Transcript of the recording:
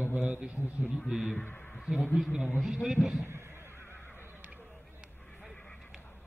Voilà des chevaux solides et assez robustes dans le registre des pourcents.